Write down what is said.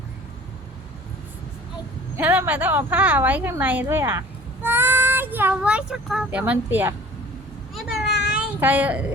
แล้วทำไมต้องเอาผ้าไว้ข้างในด้วยอ่ะ ก็อย่าไว้สัก เดี๋ยวมันเปียก ไม่เป็นไร ใคร